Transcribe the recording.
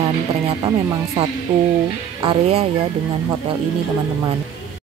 Dan ternyata memang satu area ya dengan hotel ini teman-teman.